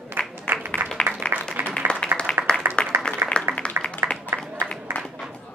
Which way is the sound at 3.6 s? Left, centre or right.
Left.